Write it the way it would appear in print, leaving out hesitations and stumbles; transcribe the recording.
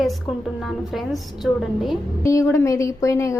వేసుకుంటున్నాను ఫ్రెండ్స్. చూడండి, ఇవి కూడా మెదిగిపోయినాయి.